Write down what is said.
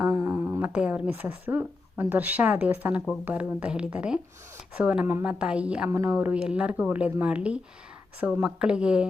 ಮತ್ತು ಅವ್ರ ಮಿಸ್ಸಸ್ಸು ಒಂದು ವರ್ಷ ದೇವಸ್ಥಾನಕ್ಕೆ ಹೋಗಬಾರ್ದು ಅಂತ ಹೇಳಿದ್ದಾರೆ. ಸೊ ನಮ್ಮಮ್ಮ ತಾಯಿ ಅಮ್ಮನವರು ಎಲ್ಲರಿಗೂ ಒಳ್ಳೇದು ಮಾಡಲಿ. ಸೊ ಮಕ್ಕಳಿಗೆ.